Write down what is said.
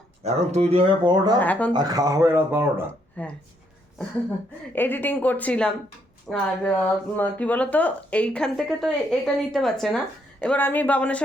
এখন তৈরি হবে পরোটা, আর খাওয়া হবে রাত 12টা। হ্যাঁ, এডিটিং করছিলাম। আর কি বলতো, এইখান থেকে তো এটা নিতে পারছে না। এবার আমি বাবানের।